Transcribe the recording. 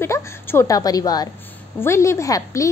बेटा छोटा परिवार। We live happily.